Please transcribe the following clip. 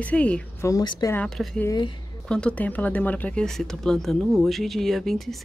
Isso aí, vamos esperar pra ver quanto tempo ela demora pra crescer. Tô plantando hoje, dia 26.